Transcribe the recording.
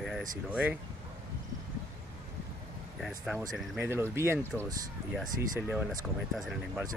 De Siloé. Ya estamos en el mes de los vientos y así se elevan las cometas en el embalse.